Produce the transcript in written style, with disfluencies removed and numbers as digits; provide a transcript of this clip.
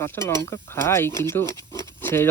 কাঁচা লঙ্কা খাই কিন্তু সেই।